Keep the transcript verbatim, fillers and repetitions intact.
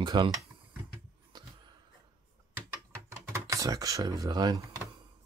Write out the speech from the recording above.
Kann. Zack, Scheibe wieder rein.